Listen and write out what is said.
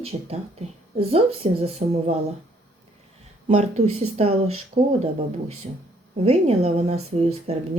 Читати. Зовсім засумувала. Мартусі стало шкода бабусю. Вийняла вона свою скарбницю.